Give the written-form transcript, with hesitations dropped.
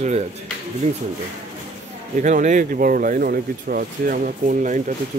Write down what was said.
যাচ্ছি billing centre. এখানে অনেক বড় লাইন, অনেক কিছু আছে। আমরা কোন লাইনটাতে।